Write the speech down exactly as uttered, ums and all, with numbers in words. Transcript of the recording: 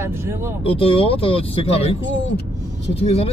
Dřevo. No to jo, to ať seká venku. Co to je za